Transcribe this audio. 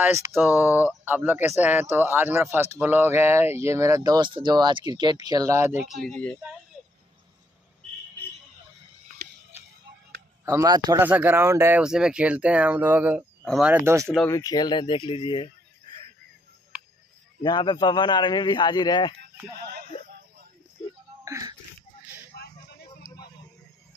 तो आप लोग कैसे हैं? तो आज मेरा फर्स्ट ब्लॉग है। ये मेरा दोस्त जो आज क्रिकेट खेल रहा है, देख लीजिए। हमारा छोटा सा ग्राउंड है, उसी में खेलते हैं हम लोग। हमारे दोस्त लोग भी खेल रहे हैं, देख लीजिए। यहाँ पे पवन आर्मी भी हाजिर है।